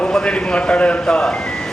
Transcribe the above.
Bhupathi Reddy మాట్లాడేంత.